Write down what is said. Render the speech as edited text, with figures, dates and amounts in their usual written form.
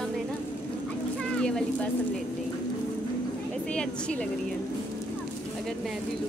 है ना, ये वाली बस हम लेते हैं। वैसे ये अच्छी लग रही है, अगर मैं भी लूँ।